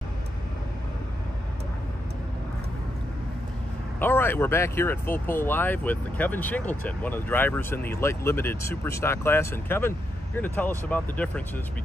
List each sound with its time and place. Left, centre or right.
4.0 s speech: centre